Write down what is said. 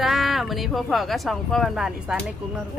จ้ามื้อนี้พ่อก็ช่องพ่อบ้านๆอีสานในกรุงเนาะทุก